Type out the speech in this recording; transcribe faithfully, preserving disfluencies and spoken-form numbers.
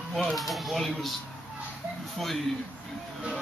While, while he was, before he.